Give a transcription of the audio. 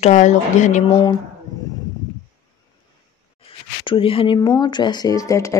Style of the honeymoon. To the honeymoon dresses that